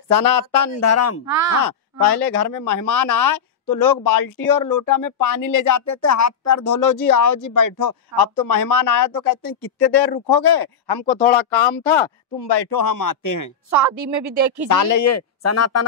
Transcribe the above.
सनातन धर्म। हाँ, पहले घर में मेहमान आए तो लोग बाल्टी और लोटा में पानी ले जाते थे, हाथ पैर धो लो जी, आओ जी बैठो। हाँ। अब तो मेहमान आया तो कहते हैं कितने देर रुकोगे, हमको थोड़ा काम था, तुम बैठो हम आते हैं। शादी में भी देखी साले ये सनातन।